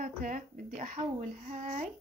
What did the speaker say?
بدي أحول هاي.